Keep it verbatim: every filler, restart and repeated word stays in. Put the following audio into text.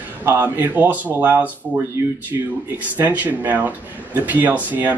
Um, it also allows for you to extension mount the P L C M.